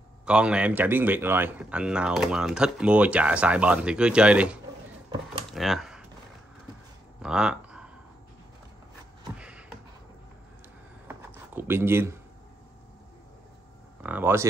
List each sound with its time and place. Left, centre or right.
0.2 s speech: centre
5.5 s typing: centre
7.2 s a sound: centre
9.4 s beatboxing: centre
11.1 s a sound: centre
14.0 s speech: centre